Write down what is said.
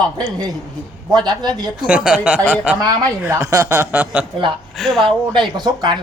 องเพลงบ่จักจะเดียดคือคนไปประมาไม่นี่ล่ะ นี่ล่ะเรียกว่าโอ้ได้ประสบการณ์